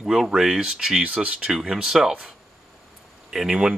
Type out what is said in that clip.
will raise Jesus to himself. Anyone